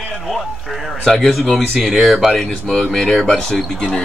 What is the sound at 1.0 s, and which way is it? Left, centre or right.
Speech, centre.